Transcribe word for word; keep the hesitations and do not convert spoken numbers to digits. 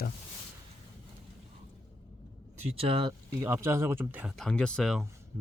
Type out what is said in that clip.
뒷자, 이게 앞좌석을 좀 당겼어요.